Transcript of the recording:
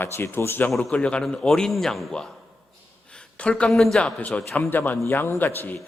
마치 도수장으로 끌려가는 어린 양과 털 깎는 자 앞에서 잠잠한 양같이